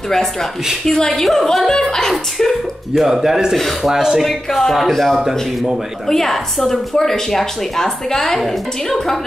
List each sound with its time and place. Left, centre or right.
0.1 s a woman's voice: centre
2.3 s speech: centre
3.1 s a man's voice: centre
4.2 s a woman's voice: centre